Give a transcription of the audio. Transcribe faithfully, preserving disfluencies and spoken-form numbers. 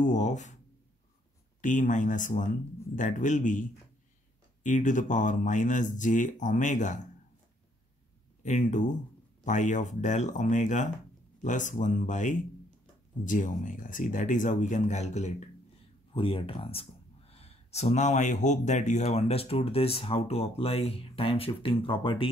Of t minus one, that will be e to the power minus j omega into pi of del omega plus one by j omega. See, that is how we can calculate Fourier transform. So now I hope that you have understood this, how to apply time shifting property.